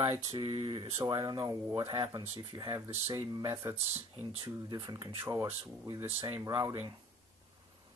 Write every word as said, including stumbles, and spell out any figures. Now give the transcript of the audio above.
To, so I don't know what happens if you have the same methods in two different controllers with the same routing.